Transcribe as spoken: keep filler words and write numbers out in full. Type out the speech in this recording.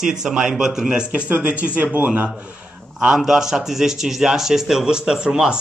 Să mai îmbătrânesc. Este o decizie bună. Am doar șaptezeci și cinci de ani și este o vârstă frumoasă.